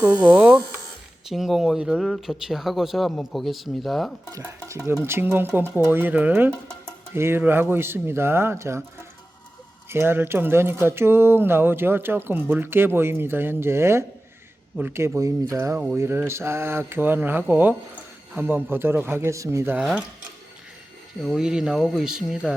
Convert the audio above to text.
끄고 진공 오일을 교체하고서 한번 보겠습니다. 자, 지금 진공 펌프 오일을 배유를 하고 있습니다. 자, 에어를 좀 넣으니까 쭉 나오죠. 조금 묽게 보입니다. 현재 묽게 보입니다. 오일을 싹 교환을 하고 한번 보도록 하겠습니다. 오일이 나오고 있습니다.